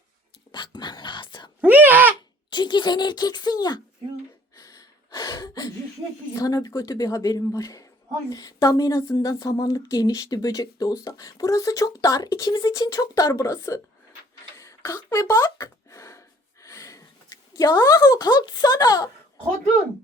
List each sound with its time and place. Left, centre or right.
0.5 s speech: left
1.6 s a sound: right
2.5 s speech: left
4.5 s gasp: left
6.3 s speech: left
14.8 s a sound: left